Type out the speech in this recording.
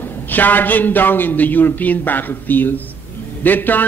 Charging down in the European battlefields, they turned.